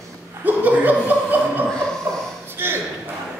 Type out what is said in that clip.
Shit.